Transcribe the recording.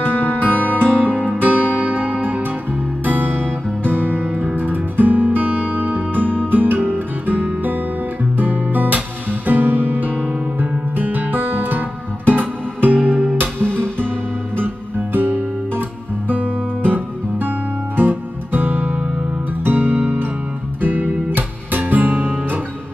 (no speech)